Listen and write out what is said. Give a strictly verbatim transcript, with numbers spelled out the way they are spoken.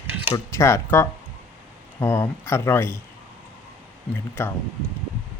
รสชาติก็ หอมอร่อย เหมือนเก่า